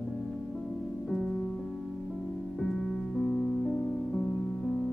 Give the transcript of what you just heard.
(no speech)